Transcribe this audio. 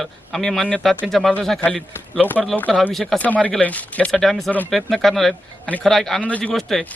आम्ही मान्य तात्यांच्या मार्गदर्शनाखाली लवकरात लवकर हा विषय कसा मार्गी लावेल यासाठी आम्ही सर्व प्रयत्न करणार आहेत. आणि खरं एक आनंदाची गोष्ट आहे.